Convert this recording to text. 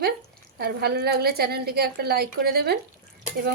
আর ভালো লাগলে চ্যানেলটিকে একটা লাইক করে দেবেন এবং।